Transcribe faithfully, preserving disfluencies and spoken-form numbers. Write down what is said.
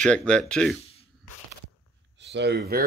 Check that too. So very